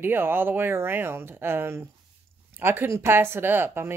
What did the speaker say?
Deal all the way around. I couldn't pass it up. I mean,